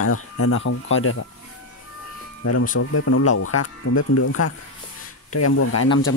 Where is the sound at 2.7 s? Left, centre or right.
Left.